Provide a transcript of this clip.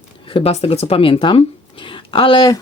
Chyba z tego co pamiętam. Ale